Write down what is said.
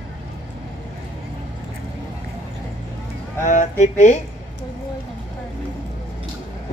ទី2។